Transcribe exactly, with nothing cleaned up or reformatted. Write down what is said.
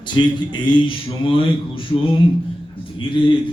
ঠিক এই সময় কুসুম ধীরে।